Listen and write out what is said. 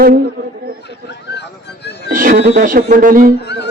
শুধু দর্শক মন্ডলী।